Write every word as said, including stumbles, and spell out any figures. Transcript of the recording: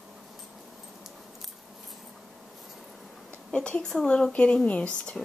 It takes a little getting used to.